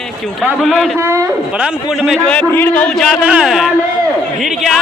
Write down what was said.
क्योंकि ब्रह्मकुंड में जो है भीड़ बहुत ज़्यादा है। भीड़ क्या?